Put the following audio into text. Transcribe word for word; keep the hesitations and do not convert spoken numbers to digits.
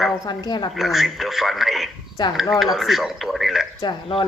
เราฟันแค่หลักหน่วย หลักสิบเดี๋ยวฟันให้อีก จ้ะรอหลักสิบ ตัวหรือสองตัวนี่แหละ จ้ะรอ